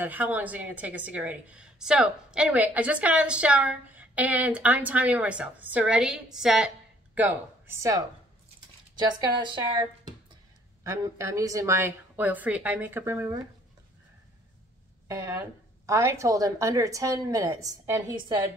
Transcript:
How long is it going to take us to get ready? So anyway, I just got out of the shower and I'm timing myself. So ready, set, go. So just got out of the shower. I'm using my oil-free eye makeup remover. And I told him under 10 minutes, and he said